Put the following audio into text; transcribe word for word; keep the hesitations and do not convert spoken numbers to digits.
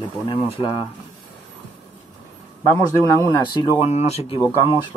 Le ponemos la... Vamos de una en una, así luego no nos equivocamos.